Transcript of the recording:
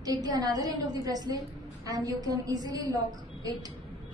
Take the another end of the bracelet and you can easily lock it.